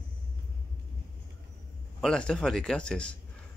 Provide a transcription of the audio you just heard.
Hola Stephanie, ¿qué haces?